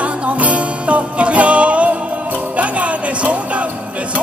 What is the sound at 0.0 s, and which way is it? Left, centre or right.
Music, right.